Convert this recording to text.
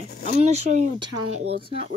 I'm gonna show you a talent. Well, it's not.